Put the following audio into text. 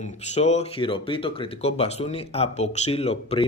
Ψω χειροποίητο κρητικό μπαστούνι από ξύλο.